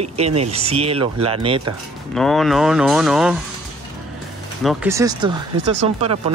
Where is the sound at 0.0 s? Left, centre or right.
Centre.